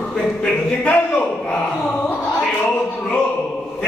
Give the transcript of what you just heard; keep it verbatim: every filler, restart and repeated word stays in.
Pero, pero ¿qué estás loca? No. ¡Qué horror!